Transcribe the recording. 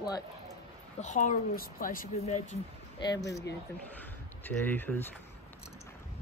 Like the horriblest place you can imagine, and we didn't get anything. Jeepers.